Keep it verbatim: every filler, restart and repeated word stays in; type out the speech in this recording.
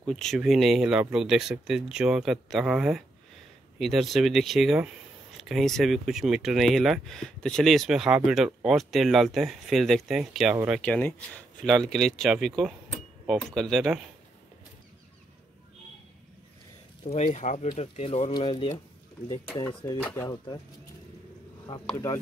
कुछ भी नहीं हिला। आप लोग देख सकते हैं जो का तहाँ है। इधर से भी देखिएगा, कहीं से भी कुछ मीटर नहीं हिला। तो चलिए इसमें हाफ लीटर और तेल डालते हैं, फिर देखते हैं क्या हो रहा है क्या नहीं। फ़िलहाल के लिए चाबी को ऑफ कर दे रहा है। तो भाई हाफ लीटर तेल और मैं लिया, देखते हैं इसमें भी क्या होता है। हाफ तो डाल।